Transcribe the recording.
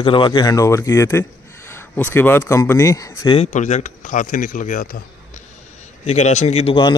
करवा के hand over किए थे। उसके बाद कंपनी से प्रोजेक्ट हाथ से निकल गया था। एक राशन की दुकान।